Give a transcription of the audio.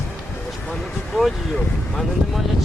Але ж, пане добродію, в мене немає.